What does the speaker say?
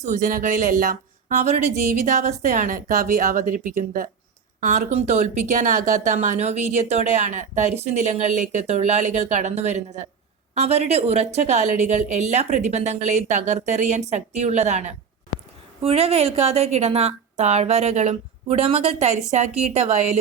സൂചനകളിലെല്ലാം അവരുടെ ജീവിതാവസ്ഥയാണ് കവി അവതരിപ്പിക്കുന്നത്. ആർക്കും തോൽപ്പിക്കാനാകാത്ത മനോവീര്യത്തോടെയാണ് തരിശു നിലങ്ങളിലേക്ക് തൊഴിലാളികൾ കടന്നുവരുന്നത്. അവരുടെ ഉറച്ച കാലടികൾ എല്ലാ പ്രതിബന്ധങ്ങളെയും തകർത്തെറിയാൻ ശക്തിയുള്ളതാണ്. ഉഴവേൽക്കാതെ കിടന്ന താഴ്വരകളും ഉടമകൾ തരിശാക്കിയിട്ട വയലുകളും.